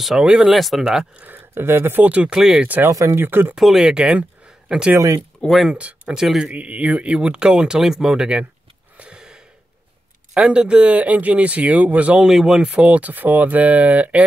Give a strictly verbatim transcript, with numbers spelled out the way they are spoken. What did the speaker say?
So even less than that, the, the fault would clear itself and you could pull it again until it went, until you, you, it would go into limp mode again. Under the engine E C U was only one fault for the air.